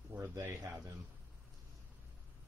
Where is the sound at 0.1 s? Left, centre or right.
Right.